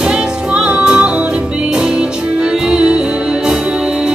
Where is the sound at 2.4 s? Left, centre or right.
Centre.